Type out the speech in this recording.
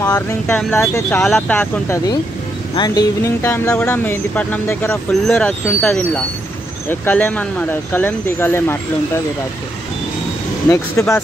Morning టైంలో అయితే చాలా ప్యాక్ ఉంటుంది. అండ్ ఈవినింగ్ టైంలో కూడా మెహదీపట్నం దగ్గర ఫుల్ రష్ ఉంటుంది. ఇలా ఎక్కలేమన్నమాట, ఎక్కలేం దిగలేం, అట్లుంటుంది rush. Next bus.